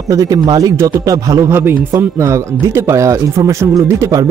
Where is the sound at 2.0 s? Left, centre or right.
Right.